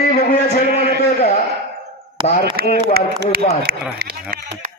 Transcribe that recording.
बघूया झेल होतोय का? बारकू बारकू बाद.